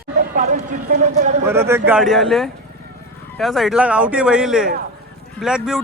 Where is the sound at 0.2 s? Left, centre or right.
Right.